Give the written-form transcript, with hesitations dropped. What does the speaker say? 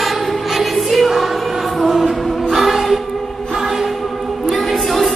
And it's you I cry for. Hi, hi, now it's so.